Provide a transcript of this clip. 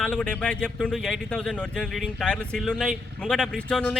4.75 చెప్తుండు. 80,000 original reading, టైర్లు సీల్లు ఉన్నాయి. ముంగట బ్రిడ్జ్స్టోన్ ఉన్నాయి.